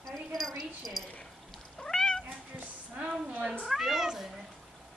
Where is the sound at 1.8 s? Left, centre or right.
Centre.